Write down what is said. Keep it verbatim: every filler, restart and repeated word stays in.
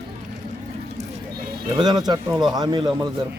విభజన చట్టంలో హామీలు అమలు జరుపు.